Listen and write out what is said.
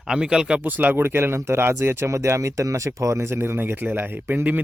आम्ही काल कापूस लागवड केल्यानंतर आज याच्यामध्ये आम्ही तणनाशक फवारणीचा निर्णय घेतलेला आहे. पेंडी.